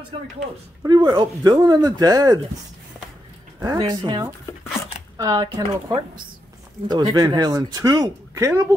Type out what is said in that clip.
It's gonna be close. What do you want? Oh, Dylan and the Dead. Yes. Excellent. Van Halen. Cannibal Corpse. That was Van Halen 2. Cannibal.